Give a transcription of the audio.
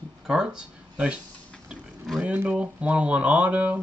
Cards. Nice Randle, 101 auto.